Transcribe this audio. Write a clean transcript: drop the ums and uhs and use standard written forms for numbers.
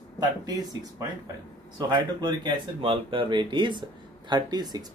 36.5. So hydrochloric acid molecular weight is 36.